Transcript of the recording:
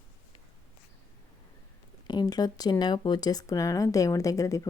ఇంట్లో చిన్నగా పూజ చేసుకున్నాను. దేవుడి దగ్గర దీపం.